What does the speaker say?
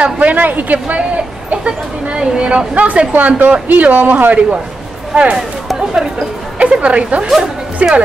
La pena y que pague esta cantidad de dinero, no sé cuánto, y lo vamos a averiguar. A ver, un perrito. Ese perrito. Sí, hola.